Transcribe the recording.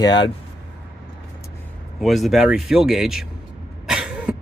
Had was the battery fuel gauge.